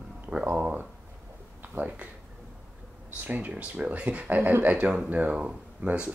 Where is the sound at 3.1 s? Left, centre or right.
Right.